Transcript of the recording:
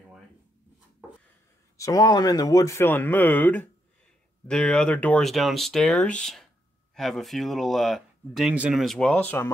So while I'm in the wood filling mood, the other doors downstairs have a few little dings in them as well, so I